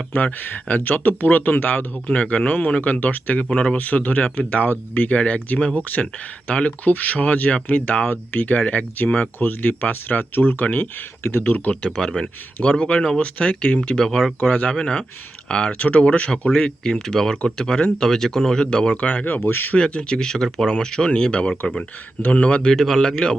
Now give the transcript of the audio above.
আপনার যত পুরাতন দাউদ হোক না কেন, মনে করেন 10 থেকে 15 বছর ধরে আপনি দাউদ, বিগার, একজিমায় ভুগছেন, তাহলে খুব সহজে আপনি দাউদ, বিগার, একজিমা, খজলি, পাসরা, চুলকানি কিন্তু দূর করতে পারবেন। গর্ভকালীন অবস্থায় ক্রিমটি ব্যবহার করা যাবে না। আর ছোট বড় সকলেই ক্রিমটি ব্যবহার করতে পারেন। তবে যে কোনো ওষুধ ব্যবহার করার আগে অবশ্যই একজন চিকিৎসকের পরামর্শ নিয়ে ব্যবহার করবেন। ধন্যবাদ। ভিডিওটি ভালো লাগলে।